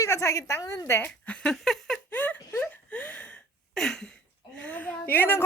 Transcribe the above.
가 자기 닦는데. 안녕하세요. 유이는.